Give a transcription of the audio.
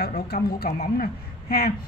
Độ cong của cầu móng nè ha.